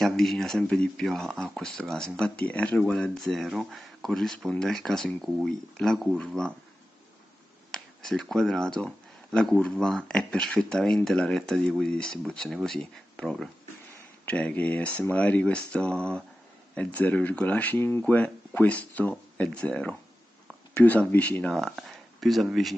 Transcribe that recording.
Si avvicina sempre di più a questo caso. Infatti r uguale a 0 corrisponde al caso in cui la curva, se il quadrato, la curva è perfettamente la retta di equidistribuzione, così proprio. Cioè che se magari questo è 0,5, questo è 0. Più si avvicina.